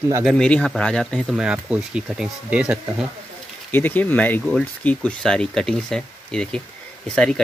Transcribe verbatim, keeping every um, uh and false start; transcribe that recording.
अगर मेरे यहाँ पर आ जाते हैं तो मैं आपको इसकी कटिंग्स दे सकता हूँ। ये देखिए मैरीगोल्ड्स की कुछ सारी कटिंग्स हैं। ये देखिए ये सारी।